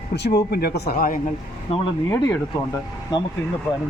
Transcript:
കൃഷി വകുപ്പിന്റെയൊക്കെ സഹായങ്ങൾ നമ്മൾ നേടിയെടുത്തുകൊണ്ട് നമുക്ക് ഇന്ന് 15.